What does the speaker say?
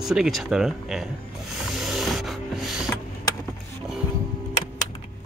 쓰레기차들. 예.